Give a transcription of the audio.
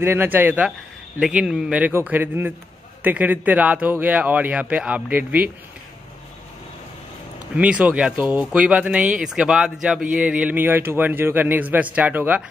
लेना चाहिए था, लेकिन मेरे को खरीदते खरीदते रात हो गया और यहाँ पे अपडेट भी मिस हो गया। तो कोई बात नहीं, इसके बाद जब ये Realme UI 2.0 का next batch start होगा।